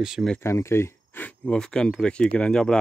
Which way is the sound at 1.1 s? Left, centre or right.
Left.